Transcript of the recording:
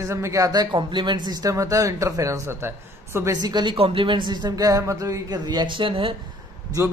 में क्या आता है, कॉम्प्लीमेंट सिस्टम आता है और इंटरफेरेंस आता है। So basically complement system क्या है, मतलब एक रिएक्शन है जो।